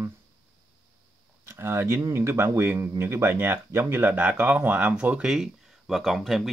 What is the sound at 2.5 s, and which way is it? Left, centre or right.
Mantra, right.